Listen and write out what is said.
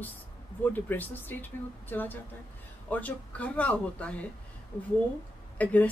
वो depressive state में चला जाता है और जो कर रहा होता है वो।